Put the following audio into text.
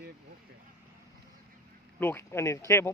ลูกอันนี้เค